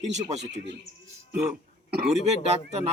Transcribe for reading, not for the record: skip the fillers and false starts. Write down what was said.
365 দিন। তো গরিবের ডাক্তার না।